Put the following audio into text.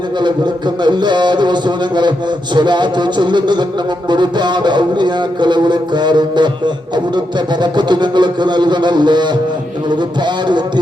ഞങ്ങളെ വിളിക്കുന്ന എല്ലാ ദിവസവും ഞങ്ങൾ സ്വലാത്ത് ചൊല്ലുന്നതിന് മുമ്പ് ഒരുപാട് ഔലിയാക്കളെ വിളിക്കാറുണ്ട്. അവിടുത്തെ ബറക്കത്ത് ഞങ്ങൾക്ക് നൽകണല്ലോ. ഞങ്ങൾ ഒരുപാട്.